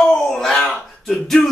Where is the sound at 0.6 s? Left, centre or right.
Centre.